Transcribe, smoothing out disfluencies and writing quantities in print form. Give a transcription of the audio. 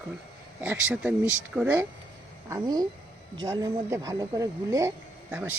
একসাথে মিক্সড করে আমি জলের মধ্যে ভালো করে গুলে তারপর।